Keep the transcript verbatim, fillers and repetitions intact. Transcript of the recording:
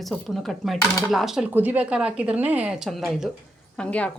ಸೊಪ್ಪನ್ನು ಕಟ್ ಮಾಡಿ ನೋಡಿ, ಲಾಸ್ಟಲ್ಲಿ ಕುದಿಬೇಕಾದ್ರೆ ಹಾಕಿದ್ರೇ ಚಂದ ಇದು. ಹಾಗೆ ಹಾಕೊ.